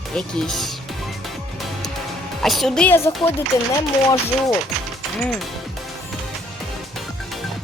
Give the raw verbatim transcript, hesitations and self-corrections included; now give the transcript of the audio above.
Якийсь. А сюди я заходити не можу. М.